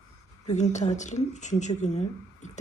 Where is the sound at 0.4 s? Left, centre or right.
Left.